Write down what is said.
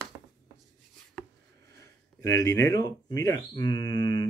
En el dinero, mira,